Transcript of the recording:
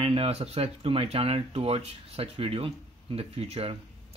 And subscribe to my channel to watch such video in the future.